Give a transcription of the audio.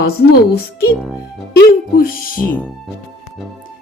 Знову скік і в кущі.